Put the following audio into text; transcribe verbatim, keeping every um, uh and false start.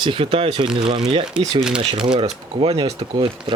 Всіх вітаю, сьогодні з вами я, і сьогодні на чергове розпакування ось такого.